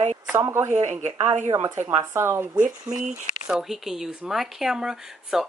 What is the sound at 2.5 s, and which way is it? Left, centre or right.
A woman's voice, centre.